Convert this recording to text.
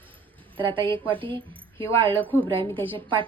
तर आता एक वाटी हे वाळलं खोबरं आहे, मी त्याच्यात.